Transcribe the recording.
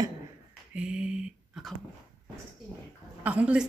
あ、顔。あ、本当です。